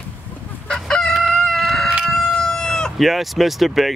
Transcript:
Yes, Mr. Big.